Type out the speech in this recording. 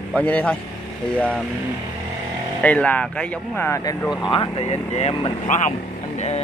Bao nhiêu đây thôi. Thì đây là cái giống dendro thỏ, thì anh chị em mình thỏ hồng, anh.